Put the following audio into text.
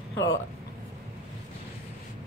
Hold on.